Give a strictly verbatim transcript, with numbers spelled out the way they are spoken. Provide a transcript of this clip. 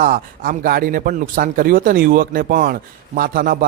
આમ ગાડીને પણ નુકસાન કર્યું હતું અને યુવકને પણ માથાના.